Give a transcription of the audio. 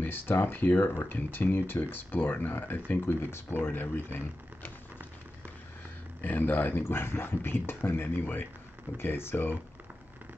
May stop here or continue to explore. Now, I think we've explored everything. And I think we might be done anyway. Okay, so.